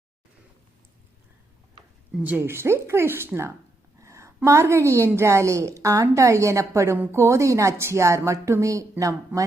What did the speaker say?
ஜெய் ஸ்ரீ கிருஷ்ணா. மார்கழி என்றாலே ஆண்டாள் எனப்படும் கோதை நாச்சியார் மட்டுமே நம்.